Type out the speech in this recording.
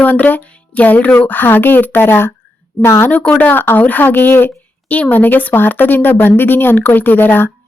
ಅಂದ್ರೆ ಎಲ್ರೂ ಹಾಗೆ ಇರ್ತಾರಾ? ನಾನು ಕೂಡ ಅವ್ರ ಹಾಗೆಯೇ ಈ ಮನೆಗೆ ಸ್ವಾರ್ಥದಿಂದ ಬಂದಿದ್ದೀನಿ ಅನ್ಕೊಳ್ತಿದಾರಾ?